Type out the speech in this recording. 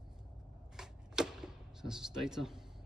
So this is data.